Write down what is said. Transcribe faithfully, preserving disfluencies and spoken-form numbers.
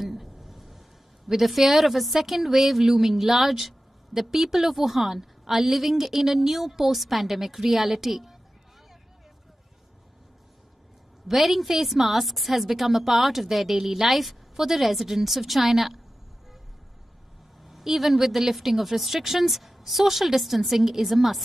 With the fear of a second wave looming large, the people of Wuhan are living in a new post-pandemic reality. Wearing face masks has become a part of their daily life for the residents of China. Even with the lifting of restrictions, social distancing is a must.